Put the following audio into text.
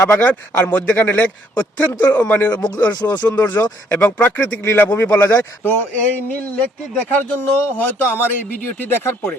বাগান আর মধ্যেখানে লেক, অত্যন্ত মানে সৌন্দর্য এবং প্রাকৃতিক লীলাভূমি বলা যায়। তো এই নীল লেকটি দেখার জন্য হয়তো আমার এই ভিডিওটি দেখার পরে।